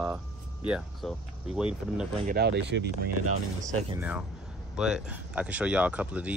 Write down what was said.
Yeah, so we waiting for them to bring it out. They should be bringing it out in a second now. But I can show y'all a couple of these.